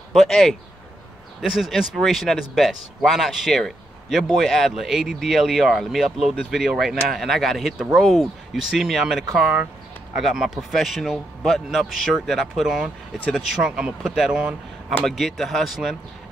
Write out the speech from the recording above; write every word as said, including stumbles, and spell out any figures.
But hey, this is inspiration at its best. Why not share it? Your boy Adler, A D D L E R. Let me upload this video right now, and I gotta hit the road. You see me, I'm in the car. I got my professional button-up shirt that I put on. It's in the trunk. I'm gonna put that on. I'm gonna get to hustling.